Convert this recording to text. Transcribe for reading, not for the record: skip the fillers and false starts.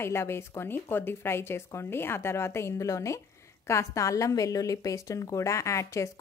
ఇలా వేసుకొని కొద్దిగా ఫ్రై చేసుకోండి. ఆ తర్వాత ఇందులోనే కాస్త అల్లం వెల్లుల్లి పేస్ట్ని కూడా యాడ్ చేసుకో.